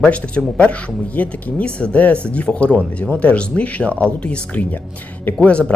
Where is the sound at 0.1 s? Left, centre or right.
Left.